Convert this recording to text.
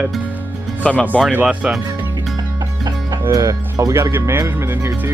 Talking about Barney last time. Yeah. Oh, we got to get management in here too.